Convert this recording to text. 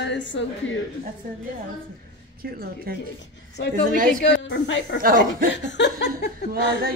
That is so cute. That's a cute little cake. So I thought we could go for my birthday. Oh. Well, I thought